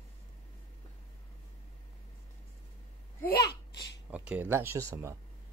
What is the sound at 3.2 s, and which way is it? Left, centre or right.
Babbling, left.